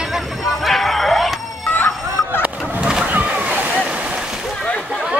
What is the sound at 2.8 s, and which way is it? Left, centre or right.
Vehicle, centre.